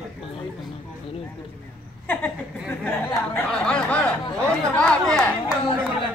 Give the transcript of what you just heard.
14, 16, 17.